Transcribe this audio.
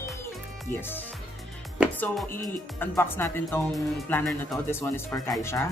Yes. So, i-unbox natin tong planner na to. This one is for Kaisha.